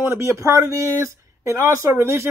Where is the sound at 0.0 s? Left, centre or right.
Right.